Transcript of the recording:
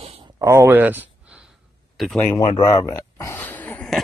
All this to clean one dryer vent.